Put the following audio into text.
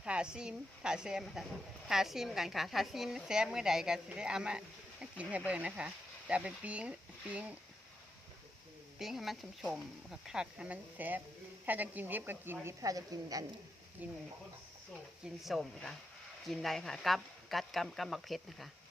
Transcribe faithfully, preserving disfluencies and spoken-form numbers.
ถ่าซิม ถ่าแซ่บมาซั่น ถ่าซิมกันค่ะ ถ่าซิมแซ่บมื้อใดก็สิได้เอามากินให้เบิ่งนะคะ จะเอาไปปิ้ง ปิ้ง ปิ้งให้มันฉ่ำๆ คักๆ ให้มันแซ่บ ถ้าจะกินดิบก็กินดิบ ถ้าจะกินอัน กิน กินส้มก็กินได้ค่ะ กับ กัดกับ กับหมากเผ็ดนะคะ